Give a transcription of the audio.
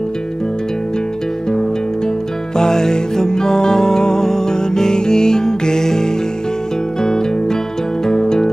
By the morning gay.